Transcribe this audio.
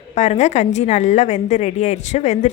பாருங்கள், கஞ்சி நல்லா வெந்து ரெடி ஆயிடுச்சு. வெந்து.